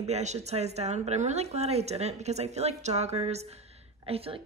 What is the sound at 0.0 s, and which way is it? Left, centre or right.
A woman's voice, right.